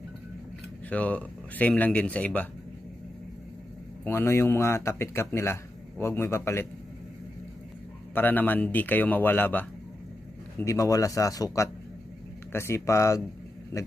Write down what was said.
So same lang din sa iba. Kung ano yung mga tappet cap nila, huwag mo ipapalit. Para naman di kayo mawala ba. Hindi mawala sa sukat. Kasi pag